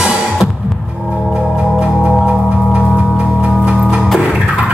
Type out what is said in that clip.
(no speech)